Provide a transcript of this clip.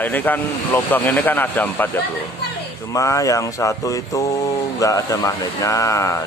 Ini kan lubang ini kan ada 4 ya bro. Cuma yang satu itu nggak ada magnetnya.